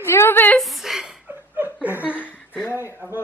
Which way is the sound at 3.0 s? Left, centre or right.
Right.